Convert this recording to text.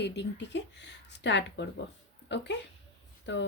রিডিংটিকে start করব। ওকে, তো।